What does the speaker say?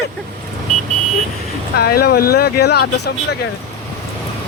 आईला म्हणलं गेला आता, संपलं खेळ.